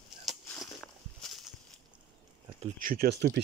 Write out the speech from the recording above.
А тут чуть оступись.